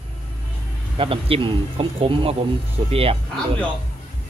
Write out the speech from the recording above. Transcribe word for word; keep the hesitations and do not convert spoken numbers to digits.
กับน้ำจิ้มขมๆครับผมสูตรพี่แอบ ถามเดี๋ยว